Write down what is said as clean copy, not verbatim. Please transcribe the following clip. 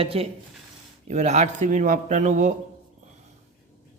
আছে। এবার 8 সেমির মাপটা নেবো।